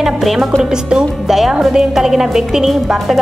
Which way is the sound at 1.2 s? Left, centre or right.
Centre.